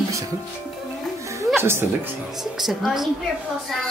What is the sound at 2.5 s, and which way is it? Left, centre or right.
Music, centre.